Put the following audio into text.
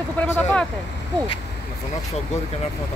Πού πρέπει να τα πάτε. Πού; Να φωνάξω τον κώδικα να έρθω να τα.